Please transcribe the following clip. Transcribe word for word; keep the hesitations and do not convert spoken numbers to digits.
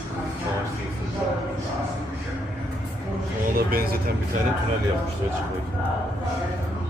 Ona da benzeten bir tane tünel yapmışlar çıkmak.